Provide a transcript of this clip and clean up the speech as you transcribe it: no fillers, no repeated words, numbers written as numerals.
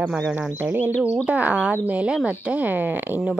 ಮಾಡೋಣ ಅಂತೇಳಿ. ಎಲ್ಲರೂ ಊಟ ಆದಮೇಲೆ ಮತ್ತೆ ಇನ್ನು.